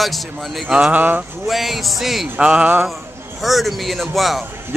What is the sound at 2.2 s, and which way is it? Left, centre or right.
Speech, right.